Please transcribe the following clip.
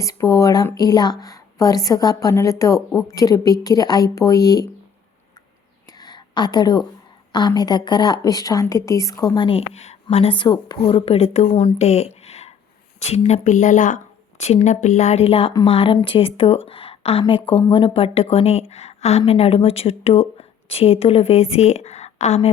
పోవడం ఇలా వరుసగా పనులతో ఉక్కిరి బిక్కిరి అయిపోయి అతడు ఆమె దగ్గర విశ్రాంతి తీసుకోమని మనసు పోరు పెడుతూ ఉంటే చిన్న పిల్లాడిలా మారం చేస్తూ ఆమె కొంగును పట్టుకొని ఆమె నడుము చుట్టూ చేతులు వేసి ఆమె.